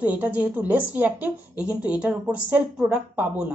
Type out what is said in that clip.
এটা যেহেতু less reactive, এ কিন্তু এটার উপর সেলফ প্রোডাক্ট পাবো না।